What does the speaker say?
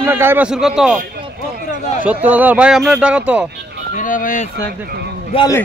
আপনার গাই বাছুর কত? 70,000। ভাই আপনার টাকা কত?